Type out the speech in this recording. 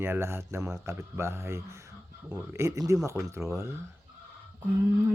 Niya lahat ng mga kapitbahay. Oh, eh, hindi makontrol? Kung.